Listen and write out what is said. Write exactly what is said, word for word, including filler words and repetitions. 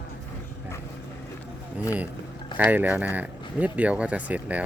นี่ใกล้แล้วนะฮะนิดเดียวก็จะเสร็จแล้ว